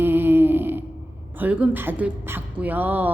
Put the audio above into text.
벌금 받고요.